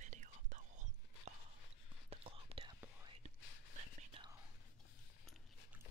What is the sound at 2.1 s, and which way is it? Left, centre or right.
Whispering, right.